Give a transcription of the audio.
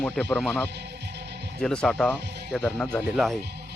मोठ्या प्रमाणात जलसाठा या धरणात झालेला आहे.